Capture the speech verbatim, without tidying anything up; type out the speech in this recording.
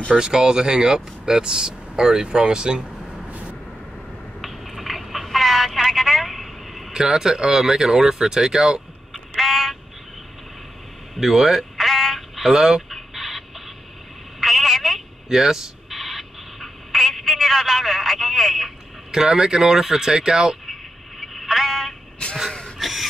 First call is a hang up. That's already promising. Hello, can I get in? Can I ta- uh, make an order for takeout? Hello? Do what? Hello? Hello? Can you hear me? Yes. Can you speak a little louder? I can hear you. Can I make an order for takeout? Hello?